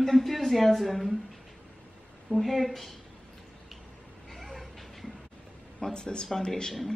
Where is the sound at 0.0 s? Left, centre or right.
Centre.